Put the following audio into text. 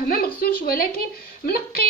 ما مغسولش ولكن منقي.